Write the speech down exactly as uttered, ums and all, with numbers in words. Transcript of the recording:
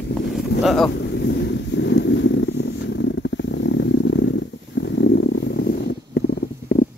Uh-oh.